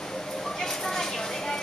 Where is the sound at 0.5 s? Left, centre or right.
Centre.